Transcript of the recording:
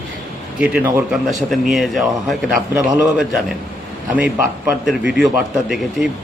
কেটে নগরকান্দার সাথে নিয়ে যাওয়া হয়। কেন আপনারা ভালোভাবে জানেন, আমি এই বাটপারদের ভিডিও বার্তা দেখেছি।